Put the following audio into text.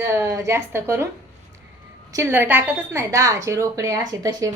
जास्त करून चिल्लर टाकतच नाही, 10चे रोकडे असे तसे.